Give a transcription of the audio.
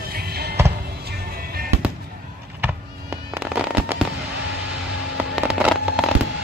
(no speech)